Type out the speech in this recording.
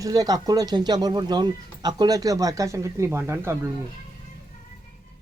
सुद्धा एक अकोल्यात त्यांच्याबरोबर जाऊन अकोल्यातल्या बायका संगटनी भांडण काढलं.